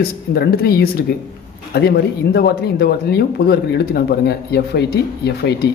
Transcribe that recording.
இந்த ரெண்டுத்துலேயும் ஈஸ் இருக்குது. அதே மாதிரி இந்த வார்த்தையிலையும் இந்த வார்த்தையிலையும் பொதுவாக இருக்கிற எழுத்து நான் பாருங்கள், FIT FIT.